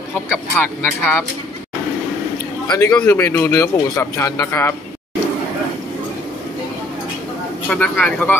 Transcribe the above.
พร้อมกับผักนะครับ อันนี้ก็คือเมนูเนื้อหมูสามชั้นนะครับ พนักงานเขาก็